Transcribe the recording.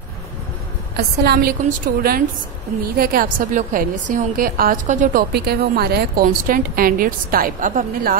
अस्सलाम वालेकुम स्टूडेंट्स, उम्मीद है कि आप सब लोग खैरियत से होंगे। आज का जो टॉपिक है वो हमारा है constant and it's type. अब हमने लास्ट